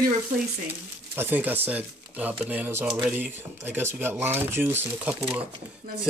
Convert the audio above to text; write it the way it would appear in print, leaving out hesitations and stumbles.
You're replacing. I think I said bananas already. I guess we got lime juice and a couple of